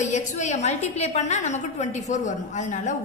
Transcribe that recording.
X ஒய்யை multiply பண்ணா நமக்கு 24 வரணும். அதனால.